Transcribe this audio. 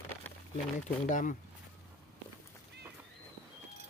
หนึ่งในถุงดำ